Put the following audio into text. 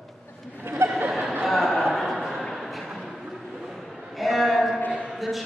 And the